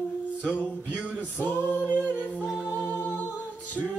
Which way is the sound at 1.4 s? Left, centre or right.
Left.